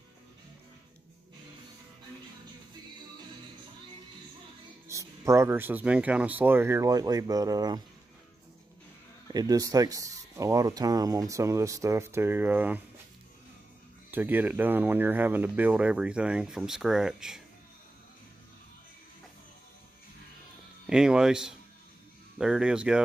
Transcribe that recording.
Progress has been kind of slow here lately, but it just takes a lot of time on some of this stuff to get it done when you're having to build everything from scratch. Anyways, there it is, guys.